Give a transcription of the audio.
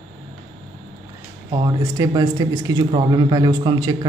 और step by step इसकी जो प्रॉब्लम है पहले उसको हम चेक।